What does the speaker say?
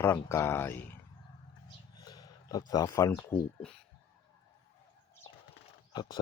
ร่างกาย รักษาฟันผุ รักษา